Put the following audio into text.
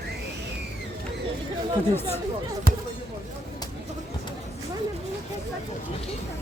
Подивіться.